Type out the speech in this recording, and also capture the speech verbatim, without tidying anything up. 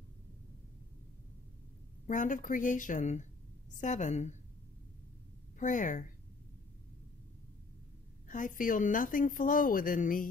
Round of Creation, seven. Prayer. I feel nothing flow within me.